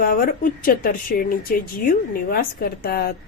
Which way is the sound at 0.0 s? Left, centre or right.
Left.